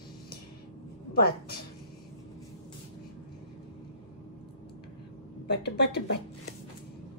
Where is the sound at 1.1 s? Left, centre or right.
Left.